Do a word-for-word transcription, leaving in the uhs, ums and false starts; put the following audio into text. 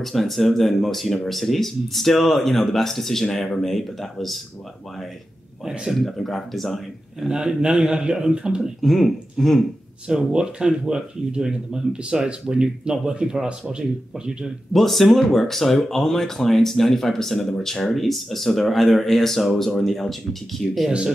Expensive than most universities. Mm. Still, you know, the best decision I ever made, but that was wh- why, why I ended up in graphic design. And now, now you have your own company. Mm-hmm. Mm-hmm. So what kind of work are you doing at the moment, besides when you're not working for us, what are you, what are you doing? Well, similar work. So I, all my clients, ninety-five percent of them are charities. So they're either A S Os or in the L G B T Q A S O.